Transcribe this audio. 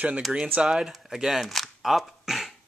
Turn the green side, again, up.